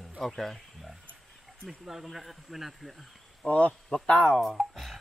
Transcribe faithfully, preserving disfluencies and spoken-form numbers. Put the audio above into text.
Okay. នេះក្បាលកម្រាស់មិនណាធ្លាក់ អូវឹកតោ។